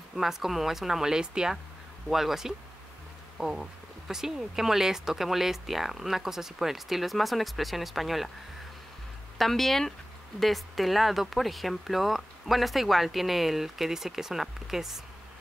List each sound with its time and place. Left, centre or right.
0.1 s speech: centre
9.4 s speech: centre